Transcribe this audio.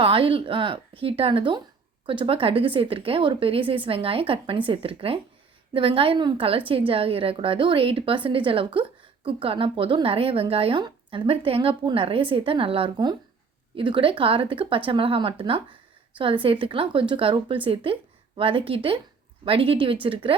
Oil ஹீட்டானதும் கொஞ்சமாக கடுகு சேர்த்துருக்கேன். ஒரு பெரிய சைஸ் வெங்காயம் கட் பண்ணி சேர்த்துருக்கிறேன். இந்த வெங்காயம் நம்ம கலர் சேஞ்ச் ஆகிடக்கூடாது. ஒரு 80% அளவுக்கு குக் ஆனால் போதும். நிறைய வெங்காயம், அந்த மாதிரி தேங்காய் பூ நிறைய சேர்த்தா நல்லாயிருக்கும். இது கூட காரத்துக்கு பச்சை மிளகாய் மட்டும்தான். ஸோ அதை சேர்த்துக்கலாம். கொஞ்சம் கருவேப்பில் சேர்த்து வதக்கிட்டு வடிகட்டி வச்சுருக்கிற.